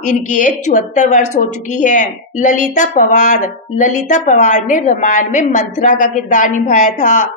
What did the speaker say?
इनकी एज 74 वर्ष हो चुकी है। ललिता पवार। ललिता पवार ने रामायण में मंथरा का किरदार निभाया था।